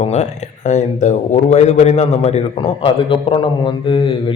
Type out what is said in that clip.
ஏன்னா இந்த ஒரு வயது வரையும் தான் அந்த மாதிரி இருக்கணும். அதுக்கப்புறம் நம்ம வந்து.